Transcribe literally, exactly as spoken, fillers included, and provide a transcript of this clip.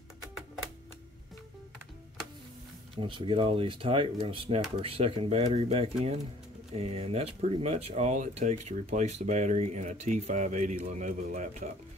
Once we get all these tight, we're gonna snap our second battery back in, and that's pretty much all it takes to replace the battery in a T five eighty Lenovo laptop.